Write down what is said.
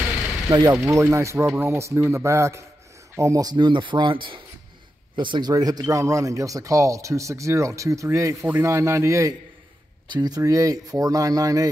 Now you got really nice rubber, almost new in the back, almost new in the front. This thing's ready to hit the ground running. Give us a call, 260-238-4998, 238-4998.